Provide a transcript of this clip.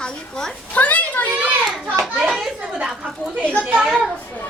자기걸? 선생님 저 이거 4개 쓰고 나 갖고 오세요 이거 이제. 떨어졌어요.